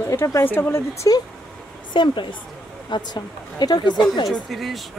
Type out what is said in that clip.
এটা প্রাইসটা বলে দিচ্ছি, সেম প্রাইস। আচ্ছা, এটাও কি সেম প্রাইস? 34।